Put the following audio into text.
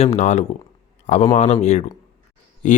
4, అవమానం 7. ఈ